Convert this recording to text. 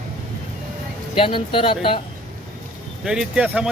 त्यानंतर आता तरी त्या समाज.